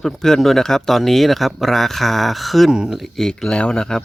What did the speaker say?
เพื่อนๆด้วยนะครับ ตอนนี้นะครับราคาขึ้นอีกแล้วนะครับ